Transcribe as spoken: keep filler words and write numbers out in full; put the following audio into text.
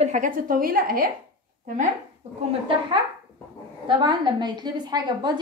الحاجات الطويلة اهي، تمام. الكم بتاعها طبعا لما يتلبس حاجة بادي.